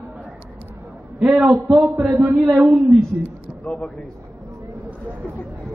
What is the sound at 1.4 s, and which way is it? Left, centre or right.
A man's voice, centre.